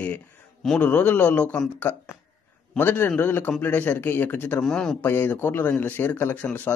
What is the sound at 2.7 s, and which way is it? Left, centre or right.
Speech, left.